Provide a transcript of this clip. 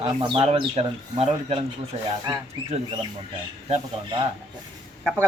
ஆமாம், மரவள்ளி கிழங்கு, மரவள்ளி கிழங்கு செய்யா, குச்சிவள்ளி கிழங்கு, சேப்பக்கிழங்கா? கப்ப.